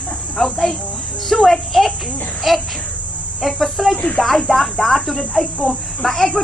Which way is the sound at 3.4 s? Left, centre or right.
Centre.